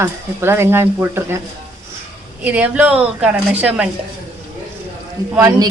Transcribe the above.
இப்போ தான் வெங்காயம் போட்டிருக்கேன். இது எவ்வளோக்கான மெஷர்மெண்ட்? 1.